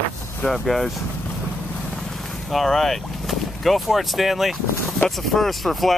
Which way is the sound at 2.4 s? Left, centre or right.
Centre.